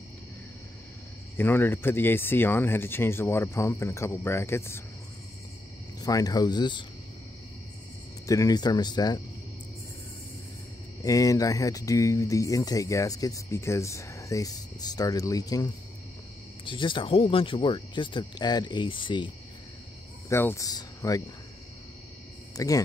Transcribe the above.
In order to put the AC on, I had to change the water pump and a couple brackets, find hoses, did a new thermostat, and I had to do the intake gaskets because they started leaking. So just a whole bunch of work just to add AC. Belts, like, again,